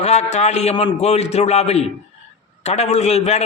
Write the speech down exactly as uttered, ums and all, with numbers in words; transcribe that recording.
மகா காளியம்மன் கோவில் திருவிழாவில் கடவுள்கள் வேட.